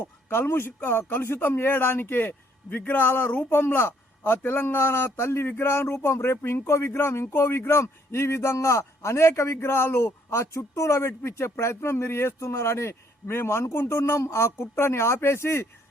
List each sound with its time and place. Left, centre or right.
0.0 s a man's voice: left